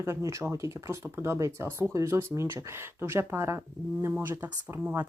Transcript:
Нічого, тільки просто подобається, а слухаю зовсім інших, то вже пара не може так сформувати.